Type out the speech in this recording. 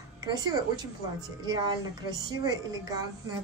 Красивое очень платье. Реально красивое, элегантное.